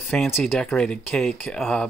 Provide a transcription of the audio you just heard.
Fancy decorated cake.